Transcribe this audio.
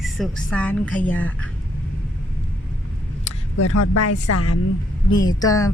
สุสานขยะ เปิดฮอดบ่าย 3 นี่ตัว